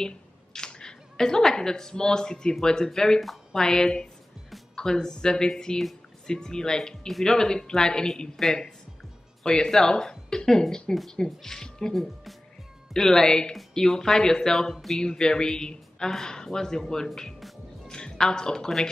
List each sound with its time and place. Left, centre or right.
0.0 s a woman's voice: left
8.4 s speech: centre
9.4 s speech: centre
11.9 s speech: centre
12.9 s speech: left
14.7 s speech: centre
15.0 s a woman's voice: left